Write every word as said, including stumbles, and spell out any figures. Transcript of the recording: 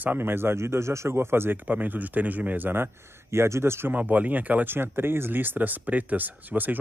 Sabem, mas a Adidas já chegou a fazer equipamento de tênis de mesa, né? E a Adidas tinha uma bolinha que ela tinha três listras pretas. Se vocês